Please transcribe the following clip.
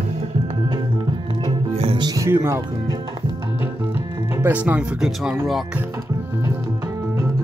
Yes, Hugh Malcolm, best known for Good Time Rock.